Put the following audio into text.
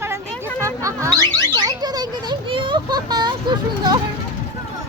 Thank you, thank you, thank you. খুব সুন্দর।